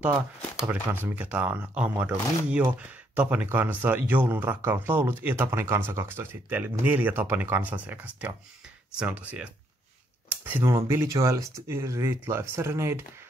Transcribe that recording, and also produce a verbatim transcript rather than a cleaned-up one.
Tapani Kansa, mikä tää on? Amado Mio, Tapani Kansa, Joulun rakkaat laulut ja Tapani Kansa kaksitoista hittiä, eli neljä Tapani Kansan sekastia. Se on tosi jees. Sitten mulla on Billy Joel, Street Life Serenade.